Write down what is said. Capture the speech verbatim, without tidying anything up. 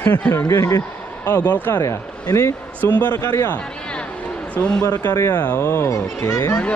Nggih, nggih. Oh, Golkar ya. Ini Sumber Karya. Sumber Karya. Oh, oke.